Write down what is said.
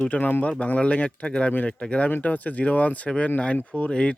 দুটো নাম্বার, বাংলালিংক একটা, গ্রামীণ একটা। গ্রামীণটা হচ্ছে 01794 8।